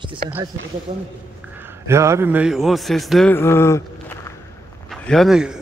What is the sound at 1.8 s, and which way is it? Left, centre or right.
A man's voice, centre.